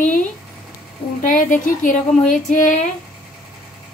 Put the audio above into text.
উল্টায় দেখি কীরকম হয়েছে।